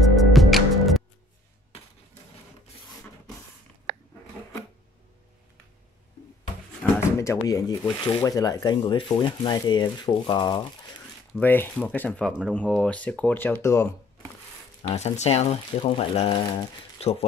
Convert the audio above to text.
Xin chào quý vị anh chị cô chú quay trở lại kênh của Viết Phú nhé. Hôm nay thì Viết Phú có về một cái sản phẩm đồng hồ Seiko treo tường, săn sale thôi chứ không phải là thuộc.